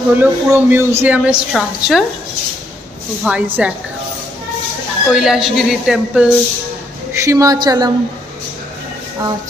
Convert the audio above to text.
হলো পুরো মিউজিয়ামের স্ট্রাকচার। ভাইজ্যাক, কৈলাসগিরি টেম্পল, সীমাচলম।